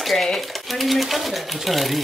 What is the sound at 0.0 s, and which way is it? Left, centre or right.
Speech, centre.